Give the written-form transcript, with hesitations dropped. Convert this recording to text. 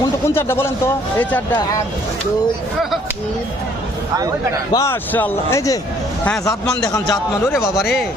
কোন চারটা বলেন তো? এই চারটা। মাশাআল্লাহ। এই যে হ্যাঁ, জাতমান দেখান, জাতমান। ওরে বাবা রে।